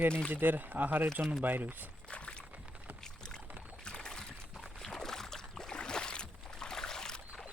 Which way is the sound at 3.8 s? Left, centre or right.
Left.